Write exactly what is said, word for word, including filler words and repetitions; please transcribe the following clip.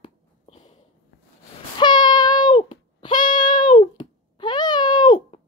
Help! Help! Help!